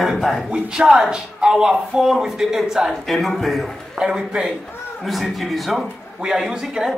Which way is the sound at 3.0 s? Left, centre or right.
Centre.